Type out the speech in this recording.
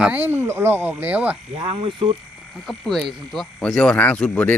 ครับ ไหนมึงลอกออกแล้วอะ ยางไม่สุด มันก็เปื่อยสิตัว ว่าสิเอาหางสุดบ่ได้